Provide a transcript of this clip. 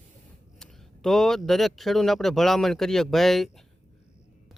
તો દરેક ખેડૂતને આપણે ભલામણ કરીએ કે ભાઈ.